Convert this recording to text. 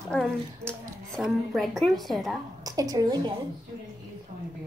Some red cream soda. It's really good.